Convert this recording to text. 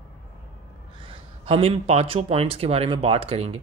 हम इन पांचों पॉइंट्स के बारे में बात करेंगे।